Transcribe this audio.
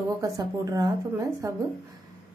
लोगों का सपोर्ट रहा तो मैं सब।